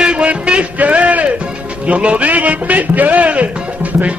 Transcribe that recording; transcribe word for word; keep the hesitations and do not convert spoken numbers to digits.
Digo en mis quereres, yo lo digo en mis quereres.